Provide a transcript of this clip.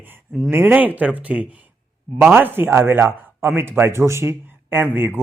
નિર્ણાયક તરફથી બહારથી આવેલા અમિતભાઈ જોશી, એમ.વી.